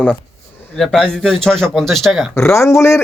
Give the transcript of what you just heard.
না। এটা প্রাইস দিতে 650 টাকা। রাঙ্গুলির।